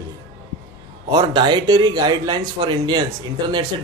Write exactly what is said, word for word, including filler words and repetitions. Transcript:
और dietary guidelines for Indians internet से।